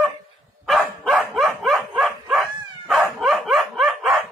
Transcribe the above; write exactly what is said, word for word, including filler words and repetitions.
(no speech)